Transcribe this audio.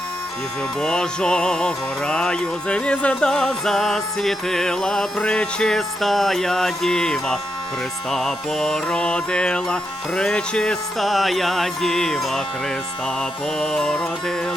Із Божого раю звізда засвітила, пречистая діва Христа породила, пречистая діва Христа породила.